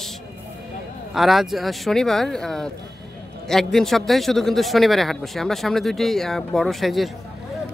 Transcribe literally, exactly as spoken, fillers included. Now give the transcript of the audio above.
আর আজ আহ, শনিবার, আহ, একদিন সপ্তাহে শুধু কিন্তু শনিবারে হাট বসে। আমরা সামনে দুইটি আহ, বড় সাইজের।